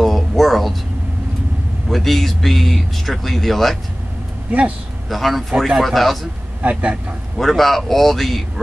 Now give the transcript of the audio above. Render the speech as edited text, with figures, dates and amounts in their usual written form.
World, would these be strictly the elect? Yes. The 144,000? At that time. What about all the